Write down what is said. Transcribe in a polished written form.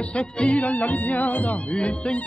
Se estira en la liviana y se.